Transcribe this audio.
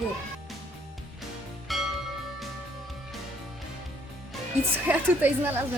I co ja tutaj znalazłem?